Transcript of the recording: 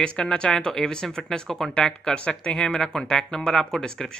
करना चाहें तो एविसिम फिटनेस को कॉन्टैक्ट कर सकते हैं। मेरा कॉन्टैक्ट नंबर आपको डिस्क्रिप्शन।